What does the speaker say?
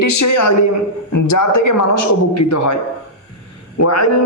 সেই ইলম যা থেকে মানুষ উপকৃত হয়। ওয়া।